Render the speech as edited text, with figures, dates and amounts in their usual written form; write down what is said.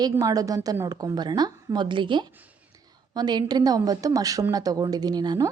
ಹೇಗೆ ಮಾಡೋದು ಅಂತ ನೋಡ್ಕೊಂಬರೋಣ. ಮೊದಲಿಗೆ ಒಂದು 8ರಿಂದ 9 ಮಶ್ರೂಮ್ನ ತೊಗೊಂಡಿದ್ದೀನಿ ನಾನು.